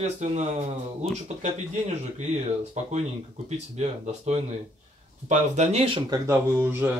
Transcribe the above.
Соответственно, лучше подкопить денежек и спокойненько купить себе достойный. В дальнейшем, когда вы уже